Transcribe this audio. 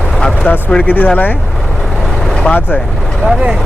आत्ता स्पीड किती झाला आहे? 5 आहे.